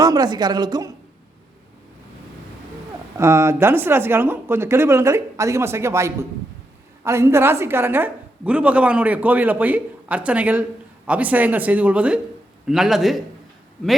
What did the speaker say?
துலாம் ராசிக்காரங்களுக்கும் தனுசு ராசிக்காரங்களுக்கும் கொஞ்சம் கெடுபலன்களை அதிகமாக செய்ய வாய்ப்பு. ஆனால் இந்த ராசிக்காரங்க குரு பகவானுடைய கோவிலில் போய் அர்ச்சனைகள் அபிஷேகங்கள் செய்து கொள்வது நல்லது.